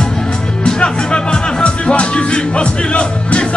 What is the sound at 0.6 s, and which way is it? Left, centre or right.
Music, left.